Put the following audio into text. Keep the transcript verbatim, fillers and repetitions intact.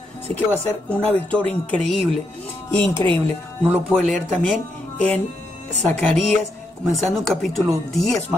Así que va a ser una victoria increíble, increíble. Uno lo puede leer también en Zacarías, comenzando en capítulo diez.